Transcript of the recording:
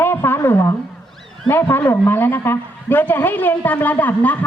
ม่ฟ้าหลวง แม่ฟ้าหลวงมาแล้วนะคะ เดี๋ยวจะให้เรียงตามระดับนะคะ